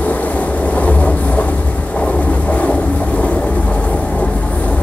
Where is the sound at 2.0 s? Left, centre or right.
Left.